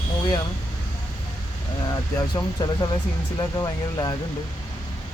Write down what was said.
മൂവിയാണ്. അത്യാവശ്യം ചില ചില സീൻസിലൊക്കെ ഭയങ്കര ലാഗുണ്ട്.